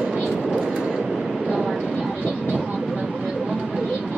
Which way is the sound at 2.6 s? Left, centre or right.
Centre.